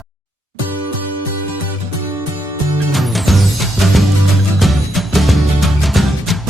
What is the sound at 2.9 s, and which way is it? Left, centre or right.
Music, centre.